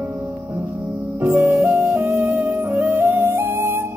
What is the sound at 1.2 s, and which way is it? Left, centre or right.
Music, right.